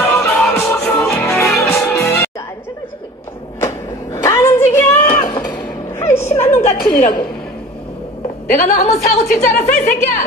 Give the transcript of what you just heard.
앉아가지고 안 움직여! 한심한 놈 같으니라고. 내가 너 한번 사고 칠 줄 알았어, 이 새끼야!